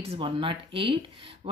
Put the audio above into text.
It is 108.